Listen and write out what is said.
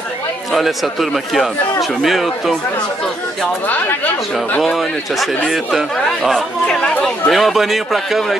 Olha essa turma aqui, ó. Tio Milton, tia Vônia, tia Celita. Ó, dê um abaninho pra câmera aí.